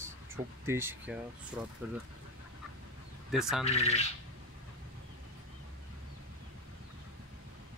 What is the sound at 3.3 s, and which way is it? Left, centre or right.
Speech, centre.